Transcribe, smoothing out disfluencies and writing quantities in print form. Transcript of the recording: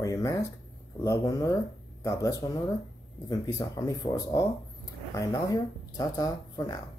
Wear your mask, love one another, God bless one another, live in peace and harmony for us all. I am out here. Ta-ta for now.